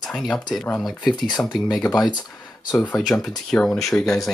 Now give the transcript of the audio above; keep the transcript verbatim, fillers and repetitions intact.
Tiny update, around like fifty something megabytes. So if I jump into here, I wanna show you guys.